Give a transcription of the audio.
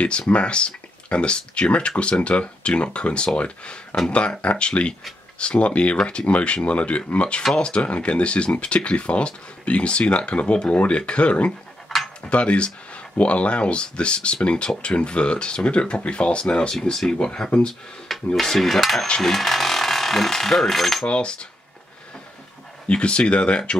its mass and the geometrical center do not coincide. And that actually slightly erratic motion when I do it much faster, and again this isn't particularly fast, but you can see that kind of wobble already occurring. That is what allows this spinning top to invert. So I'm going to do it properly fast now so you can see what happens, and you'll see that actually when it's very, very fast, you can see there the actual